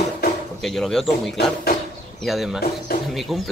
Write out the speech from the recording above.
Porque yo lo veo todo muy claro. Y además, es mi cumple.